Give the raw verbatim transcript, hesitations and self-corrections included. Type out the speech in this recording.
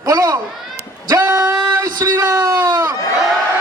બોલો જય શ્રી રામ.